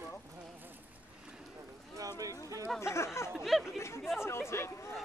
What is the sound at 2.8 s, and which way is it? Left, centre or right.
Speech, left.